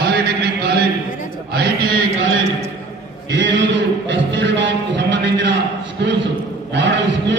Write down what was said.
Polytechnic college, ITI college, ఈ రోజు కస్తూరిబాకు సంబంధించిన schools, model school.